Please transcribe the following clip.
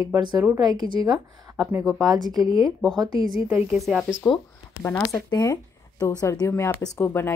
एक बार ज़रूर ट्राई कीजिएगा अपने गोपाल जी के लिए। बहुत ही ईजी तरीके से आप इसको बना सकते हैं। तो सर्दियों में आप इसको बनाइए।